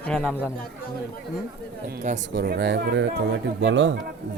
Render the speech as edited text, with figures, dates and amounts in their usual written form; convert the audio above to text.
হ্যাঁ, নাম জানি। এক কাজ করো, রায়পুরের কমিটি বলো।